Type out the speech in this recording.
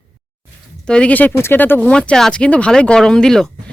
তো এদিকে সেই পুচকেটা তো ঘুমাচ্ছে, আর আজ কিন্তু ভালোই গরম দিল।